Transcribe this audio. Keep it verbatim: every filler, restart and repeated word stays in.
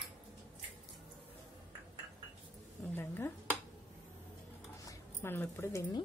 ఈ విధంగా మనం ఇప్పుడు దీన్ని.